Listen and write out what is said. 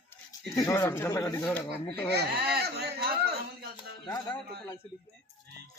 ধরে রাখো, জালটা কাটি ধরে রাখো, মুখটা ধরে রাখো।